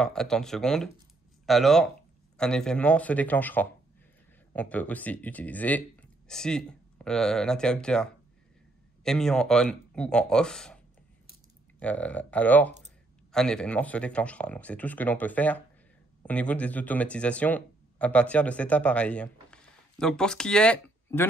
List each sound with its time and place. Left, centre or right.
0.0 s speech: centre
11.8 s speech: centre